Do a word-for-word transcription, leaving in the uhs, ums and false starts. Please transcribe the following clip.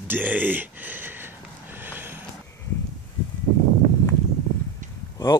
Day. Well,